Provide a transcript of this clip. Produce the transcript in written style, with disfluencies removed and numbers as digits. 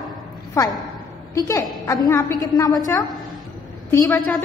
5। ठीक है, अब यहाँ पे कितना बचा, 3 बचा।